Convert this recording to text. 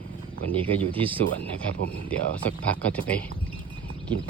วันนี้ก็อยู่ที่สวนนะครับผมเดี๋ยวสักพักก็จะไป กิน